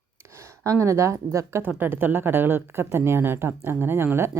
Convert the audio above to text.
അങ്ങനെ ഇതൊക്കെ തൊട്ടടുത്തുള്ള കടകളൊക്കെ തന്നെയാണ് കേട്ടോ. അങ്ങനെ ഞങ്ങൾ.